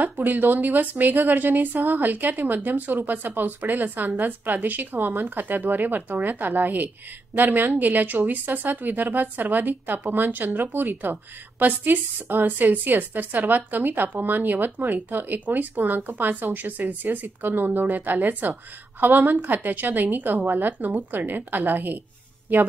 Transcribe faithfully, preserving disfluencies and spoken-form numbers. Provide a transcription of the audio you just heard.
पुढील दोन दिवस मेघगर्जनेसह हलक्या ते मध्यम स्वरूपाचा पाऊस पडेल असा अंदाज प्रादेशिक हवामान खात्याद्वारे वर्तवण्यात आला आहे. दरम्यान गेल्या चोवीस तासात विदर्भात सर्वाधिक तापमान चंद्रपूर इथं पस्तीस सेल्सिअस तर सर्वात कमी तापमान यवतमाळ इथं एकोणीस पूर्णांक पाच अंश सेल्सिअस इतकं नोंदवण्यात आल्याचं हवामान खात्याच्या दैनिक अहवालात नमूद करण्यात आलं आहे. या.